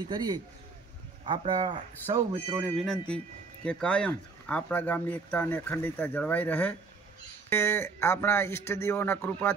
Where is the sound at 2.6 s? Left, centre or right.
Centre.